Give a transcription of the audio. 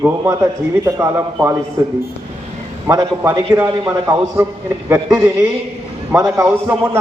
గోమాత జీవితకాలం పాలిస్తుంది. మనకు పనికిరాని, మనకు అవసరం లేని గడ్డి తిని మనకు అవసరం ఉన్న.